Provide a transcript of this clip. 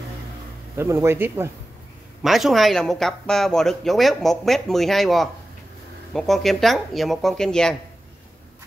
Để mình quay tiếp nha. Mã số 2 là một cặp bò đực vỗ béo 1m12 bò. Một con kem trắng và một con kem vàng.